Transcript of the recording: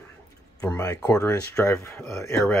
For my 1/4 inch drive air